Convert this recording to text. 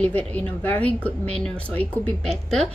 Delivered in a very good manner, so it could be better.